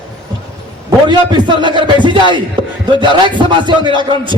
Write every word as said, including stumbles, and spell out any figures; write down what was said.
બોરિયા બિસ્તર નગર બેસી જાય તો દરેક સમસ્યાઓ નિરાકરણ છે.